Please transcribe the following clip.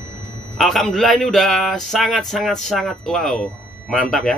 Alhamdulillah ini udah sangat-sangat-sangat wow, mantap ya.